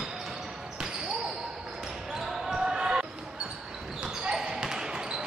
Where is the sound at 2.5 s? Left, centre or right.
Centre.